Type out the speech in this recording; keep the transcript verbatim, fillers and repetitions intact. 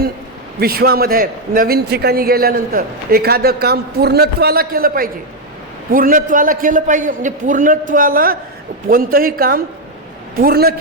विश्वामध्ये नवीन ठिकाणी गेल्यानंतर एखादं काम पूर्णत्वाला केलं पाहिजे. पूर्णत्वाला केलं पाहिजे म्हणजे पूर्णत्वाला कोणतंही काम पूर्ण.